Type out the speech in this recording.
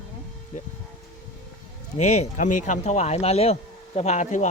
นี่เขามีคำถวายมาเร็ว จะพาถวาย